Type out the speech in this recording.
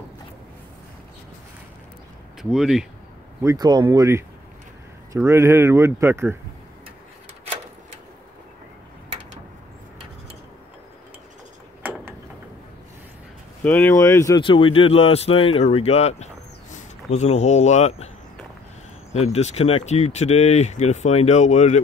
It's Woody. We call him Woody. It's a red-headed woodpecker. So anyways, that's what we did last night, or we got. Wasn't a whole lot. Gonna disconnect you today. Gonna find out what it